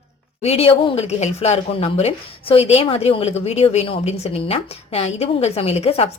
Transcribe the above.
வீடியோவும் உங்களுக்கு ஹெல்ப்ஃபுல்லாக இருக்கும்னு நம்புறேன். ஸோ இதே மாதிரி உங்களுக்கு வீடியோ வேணும் அப்படின்னு சொன்னீங்கன்னா இது உங்கள் சமையலுக்கு.